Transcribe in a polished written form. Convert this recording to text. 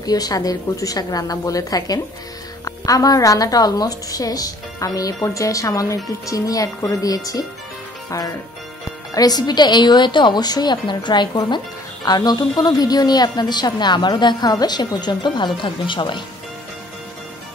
প্রিয় স্বাদের কচু শাক রান্না বলে থাকেন। আমার রান্নাটা অলমোস্ট শেষ। আমি এ পর্যায়ে সামান্য একটু চিনি অ্যাড করে দিয়েছি। আর রেসিপিটা এই ওয়েতে অবশ্যই আপনারা ট্রাই করবেন। আর নতুন কোনো ভিডিও নিয়ে আপনাদের সামনে আবারও দেখা হবে, সে পর্যন্ত ভালো থাকবেন সবাই।